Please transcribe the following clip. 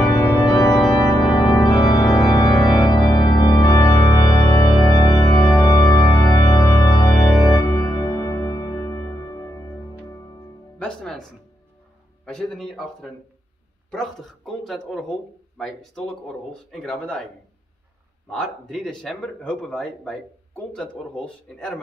Beste mensen, wij zitten hier achter een prachtig contentorgel bij Stolk Orgels in Krabbendijke. Maar 3 december hopen wij bij Content Orgels in Ermelo.